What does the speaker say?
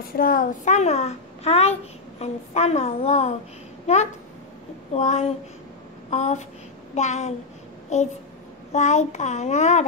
Slow. Some are high and some are low. Not one of them is like another.